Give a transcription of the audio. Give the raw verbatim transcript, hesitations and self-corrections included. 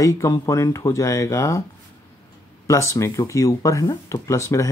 Component हो जाएगा plus में, क्योंकि ये ऊपर है ना तो प्लस में रहेगा।